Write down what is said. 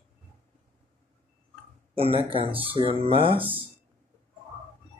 Una canción más.